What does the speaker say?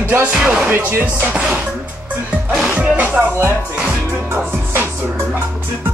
Industrial bitches. I just gotta stop laughing, dude.